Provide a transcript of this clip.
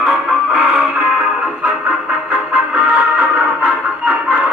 (no speech)